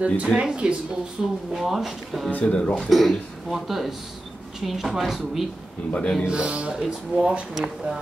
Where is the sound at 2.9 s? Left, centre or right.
Centre.